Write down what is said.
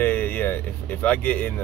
Yeah. If I get in